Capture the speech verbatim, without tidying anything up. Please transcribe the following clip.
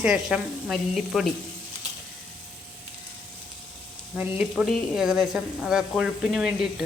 ശേഷം മല്ലിപ്പൊടി മല്ലിപ്പൊടി ഏകദേശം അത് കൊഴുപ്പിന് വേണ്ടിയിട്ട്.